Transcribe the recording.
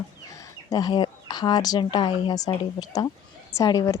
हा अर्जंट आहे ह्या साडीवरता. साडीवर.